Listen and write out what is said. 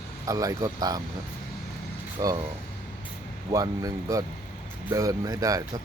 อะไรก็ตามฮะ ก็ วันหนึ่งก็ เดินให้ได้สัก